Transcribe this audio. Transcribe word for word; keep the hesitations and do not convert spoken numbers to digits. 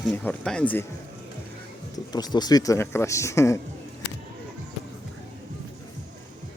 Ні, гортензії. Тут просто освітлення краще.